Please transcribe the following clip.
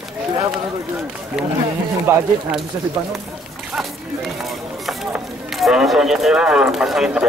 Yung budget nandun sa Lebanon. Ladies and gentlemen, we'll proceed to the